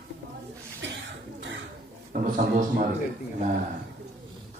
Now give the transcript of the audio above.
ரொம்ப சந்தோஷமாக இருக்குது. ஏன்னா